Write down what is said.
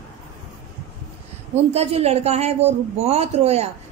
उनका जो लड़का है वो बहुत रोया।